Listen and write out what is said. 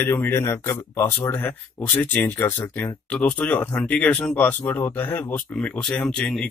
जो median app का password है उसे चेंज कर सकते हैं। तो दोस्तों जो ऑथेंटिकेशन पासवर्ड होता है वो उसे हम चेंज नहीं।